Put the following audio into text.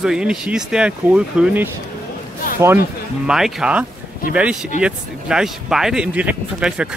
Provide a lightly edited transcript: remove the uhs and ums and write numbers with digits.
So ähnlich hieß der Kohlkönig von Meica. Die werde ich jetzt gleich beide im direkten Vergleich verköstigen.